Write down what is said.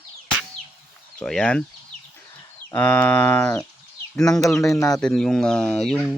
So ayan. Tinanggal rin natin yung